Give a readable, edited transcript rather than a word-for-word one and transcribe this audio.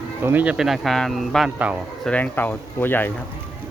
ตรงนี้จะเป็นอาคารบ้านเต่า แสดงเต่าตัวใหญ่ครับ